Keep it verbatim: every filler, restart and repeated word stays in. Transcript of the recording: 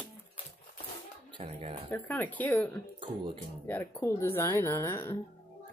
Kind of got a They're kind of cute. Cool looking. Got a cool design on it.